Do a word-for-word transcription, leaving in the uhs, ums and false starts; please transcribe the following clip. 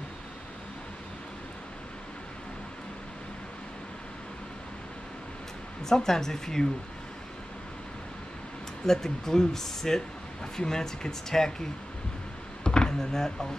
And sometimes if you let the glue sit a few minutes, it gets tacky, and then that